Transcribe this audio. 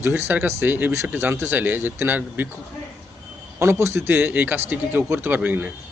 Zahir sir কাছে এই বিষয়টি জানতে চাইলে যে তেনার অনুপস্থিতিতে এই কাজটি কি কেউ করতে পারবে কিনা।